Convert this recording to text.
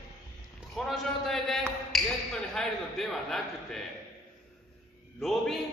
この状態でネットに入るのではなくて、ロビン。